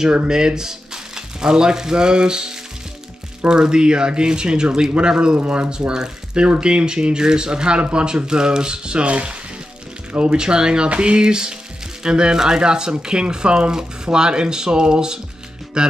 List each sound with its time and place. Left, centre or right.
0.3 s speech: right
5.4 s speech: right
5.7 s speech: right